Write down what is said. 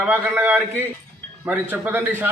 ప్రభాకర్ గారికి, మరి చొప్పదండి.